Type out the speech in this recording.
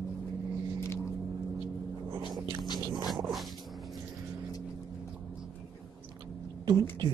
Don't do.